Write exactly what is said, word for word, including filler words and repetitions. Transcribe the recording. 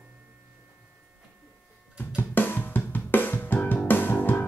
(no speech)